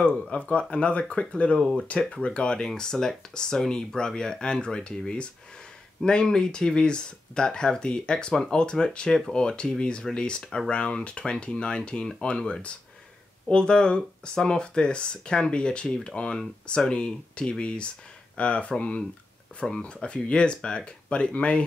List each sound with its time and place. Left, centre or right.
0.2 s speech: centre